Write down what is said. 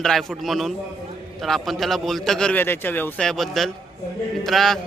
Dry fruit म्हणून. तर आपण त्याला बोलतं करूया त्याच्या व्यवसायाबद्दल. मित्रा.